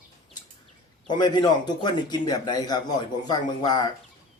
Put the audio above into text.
พ่อแม่พี่น้องทุกคนนี่กินแบบใดครับบอกให้ผมฟังเบิ่งว่า